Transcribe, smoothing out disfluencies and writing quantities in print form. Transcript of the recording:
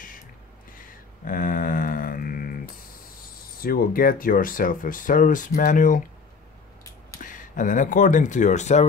And you will get yourself a service manual, and then according to your